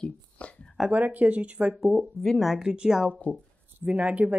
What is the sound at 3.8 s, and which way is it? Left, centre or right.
Speech, right.